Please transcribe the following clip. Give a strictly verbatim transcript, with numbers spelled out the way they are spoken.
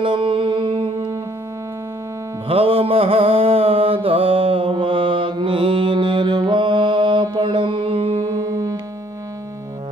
भवमहादावाग्निनिर्वापणम्।